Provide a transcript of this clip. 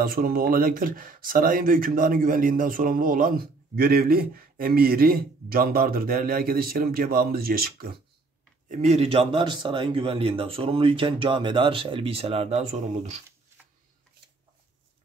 Sorumlu olacaktır. Sarayın ve hükümdarın güvenliğinden sorumlu olan görevli emiri candardır. Değerli arkadaşlarım, cevabımız C şıkkı. Emiri candar sarayın güvenliğinden sorumluyken camedar elbiselerden sorumludur.